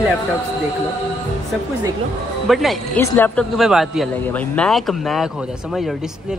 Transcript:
Laptops देख लो, सब कुछ देख लो, बट ना इस लैपटॉप की भाई बात ही अलग है भाई। मैक मैक होता है, समझ लो। डिस्प्ले।